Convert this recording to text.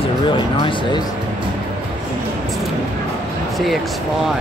These are really nice, these. CX-5.